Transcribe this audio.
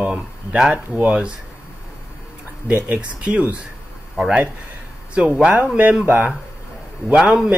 That was the excuse. All right. So while member